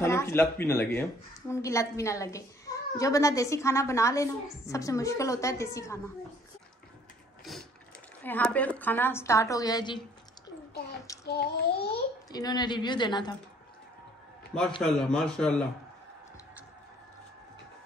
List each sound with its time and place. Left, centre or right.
0.0 s a woman's voice: centre
8.2 s a woman's voice: centre
11.2 s child singing: left
12.3 s a woman's voice: centre
14.8 s a woman's voice: centre